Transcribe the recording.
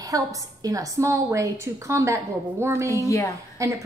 Helps in a small way to combat global warming. Yeah. And it